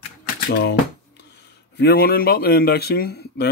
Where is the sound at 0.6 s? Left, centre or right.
Left.